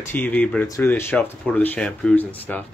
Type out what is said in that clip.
TV, but it's really a shelf to put all the shampoos and stuff.